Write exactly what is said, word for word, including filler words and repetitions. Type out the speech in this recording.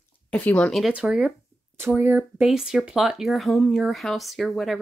If you want me to tour your, tour your base, your plot, your home, your house, your whatever,